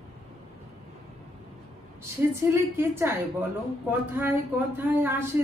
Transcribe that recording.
সে ছেলে কে চায় বলো? কথায় কথায় আসে।